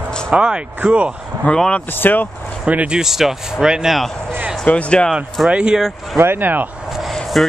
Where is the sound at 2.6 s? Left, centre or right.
Right.